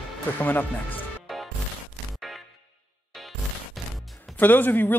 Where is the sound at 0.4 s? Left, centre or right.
Left.